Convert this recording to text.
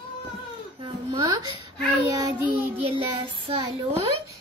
هما هيا ديال الصالون.